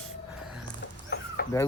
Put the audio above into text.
Bag.